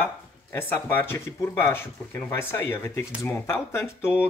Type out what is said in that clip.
Essa parte aqui por baixo, porque não vai sair. Vai ter que desmontar o tanque todo.